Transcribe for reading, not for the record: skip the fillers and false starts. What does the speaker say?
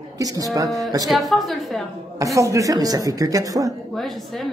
Qu'est-ce qui se passe? Parce que C'est à force de le faire. À force de faire, mais ça fait que 4 fois. Ouais, je sais.